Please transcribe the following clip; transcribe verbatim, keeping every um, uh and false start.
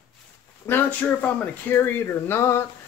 Not sure if I'm gonna carry it or not.